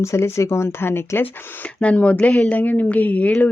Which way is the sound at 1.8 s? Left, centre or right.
Left.